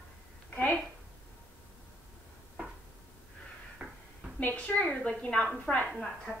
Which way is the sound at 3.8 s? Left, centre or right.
Centre.